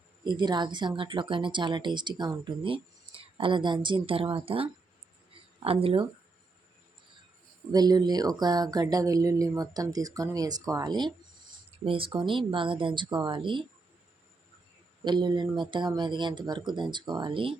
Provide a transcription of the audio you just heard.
ఇది రాగి సంగట్లోకైనా చాలా టేస్టీగా ఉంటుంది. అలా దంచిన తర్వాత అందులో వెల్లుల్లి, ఒక గడ్డ వెల్లుల్లి మొత్తం తీసుకొని వేసుకోవాలి. వేసుకొని బాగా దంచుకోవాలి. వెల్లుల్లిని మెత్తగా మెదిగేంత వరకు దంచుకోవాలి.